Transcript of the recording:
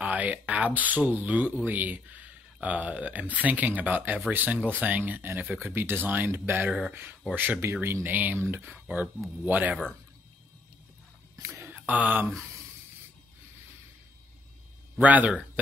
I absolutely am thinking about every single thing and if it could be designed better or should be renamed or whatever. Rather